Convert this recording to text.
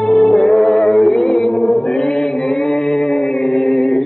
ما ينتهيش.